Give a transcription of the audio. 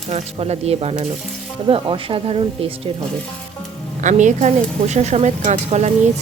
কাঁচকলা দিয়ে বানানো, তবে অসাধারণ টেস্টের হবে। আমি এখানে খোসা সমেত কাঁচকলা নিয়েছি।